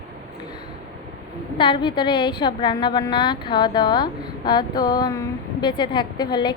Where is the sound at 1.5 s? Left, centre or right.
Left.